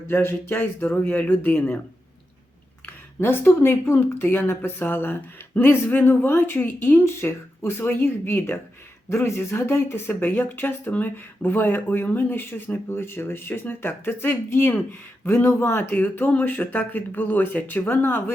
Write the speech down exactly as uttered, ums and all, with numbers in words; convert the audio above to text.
Для життя і здоров'я людини. Наступний пункт я написала: не звинувачуй інших у своїх бідах. Друзі, згадайте себе, як часто ми буває, ой, у мене щось не вийшло, щось не так. Та це він винуватий у тому, що так відбулося, чи вона.